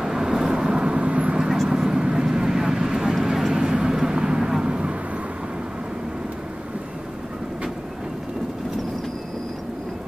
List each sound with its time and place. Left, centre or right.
0.0 s vehicle: centre
0.9 s vehicle: right
1.7 s vehicle: centre